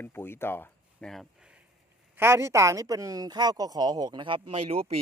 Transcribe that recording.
เป็นปุ๋ยต่อนะครับ ข้าวที่ตากนี่เป็นข้าวกข6นะครับ ไม่รู้ปี